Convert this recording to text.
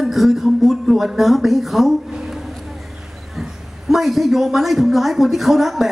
คือทำบุญกรวดน้ำไปให้เขา ไม่ใช่โยมมาไล่ทำร้ายคนที่เขารักแบบ